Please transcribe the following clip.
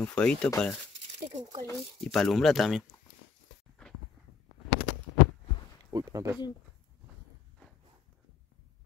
Un fueguito para... Hay que buscar leña. Y para alumbrar también. Uy, perdón, perdón.